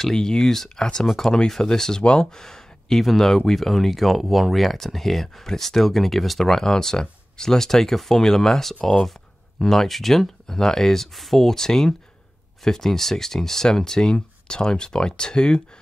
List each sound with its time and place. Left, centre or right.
0.1 s speech: centre
2.3 s a sound: centre
3.0 s speech: centre
6.5 s speech: centre